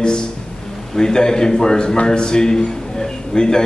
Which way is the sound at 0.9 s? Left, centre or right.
Left.